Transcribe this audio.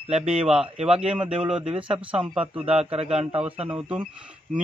ලැබේවා. ඒ වගේම දෙව්ලොව දිව්‍ය සැප සම්පත් උදා කරගන්නට අවසන් උතුම්.